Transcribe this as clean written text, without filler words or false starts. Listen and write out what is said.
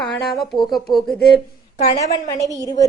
காணாம போக போகுது. கணவன் மனைவி இருவரும்.